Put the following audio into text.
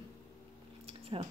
So.